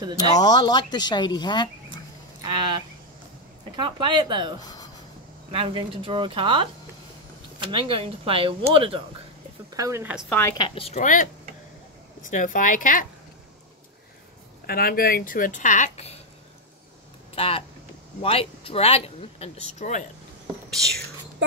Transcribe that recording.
To the deck. Oh, I like the shady hat. I can't play it though. Now I'm going to draw a card. I'm then going to play a Water Dog. If opponent has Firecat, destroy it. It's no Firecat. And I'm going to attack that white dragon and destroy it.